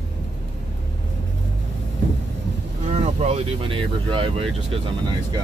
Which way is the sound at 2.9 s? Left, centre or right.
Right.